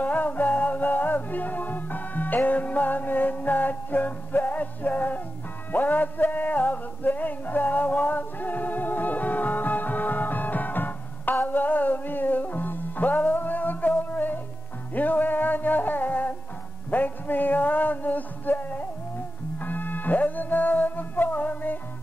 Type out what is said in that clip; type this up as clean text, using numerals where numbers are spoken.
That I love you in my midnight confession. When I say all the things that I want to, I love you, but a little gold ring you wear on your hand makes me understand. There's another before me.